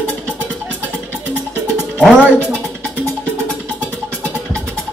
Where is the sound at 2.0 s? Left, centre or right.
Centre.